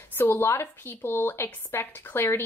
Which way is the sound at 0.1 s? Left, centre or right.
Left.